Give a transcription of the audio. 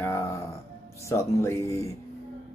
Suddenly.